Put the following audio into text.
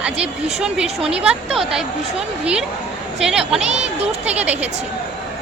আজ ভীষণ ভিড়, শনিবার তো তাই ভীষণ ভিড়। ট্রেনে অনেক দূর থেকে দেখেছি।